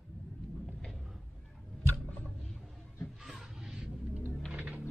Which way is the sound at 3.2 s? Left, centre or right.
Centre.